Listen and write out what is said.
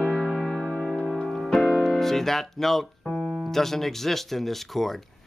See, that note doesn't exist in this chord.